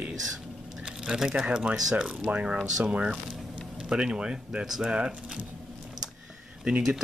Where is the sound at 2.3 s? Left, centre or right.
Right.